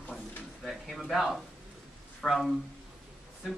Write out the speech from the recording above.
That came about from simply.